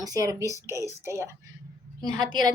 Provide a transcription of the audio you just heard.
Service, guys. Kaya hinahatiran.